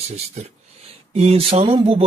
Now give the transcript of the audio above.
İnsanın bu.